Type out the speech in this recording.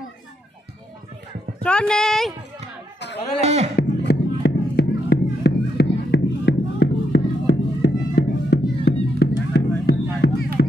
Ronnie.